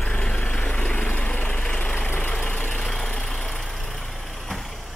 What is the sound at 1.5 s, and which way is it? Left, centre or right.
Vehicle, left.